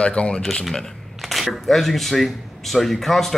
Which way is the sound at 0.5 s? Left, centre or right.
Centre.